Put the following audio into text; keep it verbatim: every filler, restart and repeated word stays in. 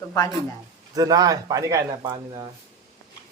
पाणी नाही. जर नाही पाणी काय नाही, पाणी नाही.